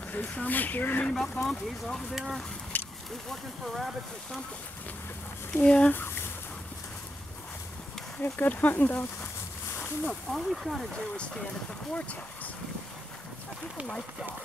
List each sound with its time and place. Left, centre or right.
0.1 s speech: left
1.1 s speech: centre
2.1 s speech: centre
2.7 s a sound: left
3.3 s speech: centre
5.6 s speech: left
8.2 s speech: left
10.0 s speech: centre